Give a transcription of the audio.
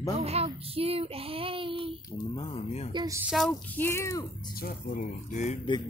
Oh, how cute. Hey. On the mom, yeah. You're so cute. What's up, little dude? Big.